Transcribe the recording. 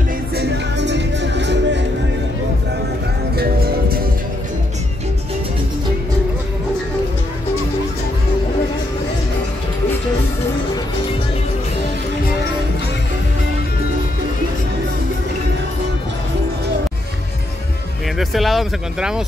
Miren, de este lado nos encontramos